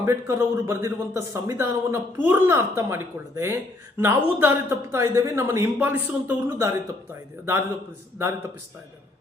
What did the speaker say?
ಅಂಬೇಡ್ಕರ್ ಅವರು ಬರೆದಿರುವಂಥ ಸಂವಿಧಾನವನ್ನು ಪೂರ್ಣ ಅರ್ಥ ಮಾಡಿಕೊಳ್ಳದೆ ನಾವು ದಾರಿ ತಪ್ಪುತ್ತಾ ಇದ್ದೇವೆ, ನಮ್ಮನ್ನು ಹಿಂಬಾಲಿಸುವಂಥವ್ರನ್ನು ದಾರಿ ತಪ್ಪಿಸ್ತಾ ಇದ್ದೇವೆ.